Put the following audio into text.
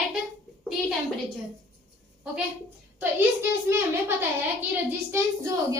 At T temperature. Okay, तो इस case में हमें पता है कि रेजिस्टेंस जो हो गया।